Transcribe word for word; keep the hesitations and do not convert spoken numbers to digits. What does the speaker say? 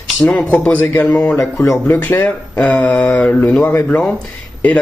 Sinon, on propose également la couleur bleu clair, euh, le noir et blanc et la